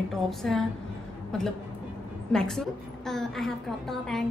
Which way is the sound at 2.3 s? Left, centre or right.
Centre.